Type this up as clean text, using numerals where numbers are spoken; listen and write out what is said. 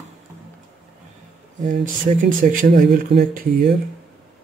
And second section I will connect here.